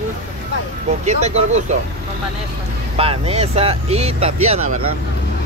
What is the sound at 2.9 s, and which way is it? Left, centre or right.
Speech, right.